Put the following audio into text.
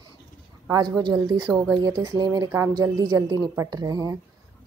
आज वो जल्दी सो गई है तो इसलिए मेरे काम जल्दी जल्दी निपट रहे हैं।